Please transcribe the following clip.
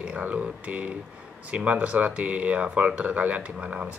Lalu disimpan terserah di folder kalian di mana.